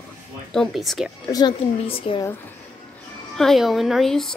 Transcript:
Don't be scared. There's nothing to be scared of. Hi, Owen. Are you